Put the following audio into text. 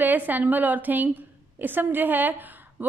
Place, animal or thing. इसम जो है वो।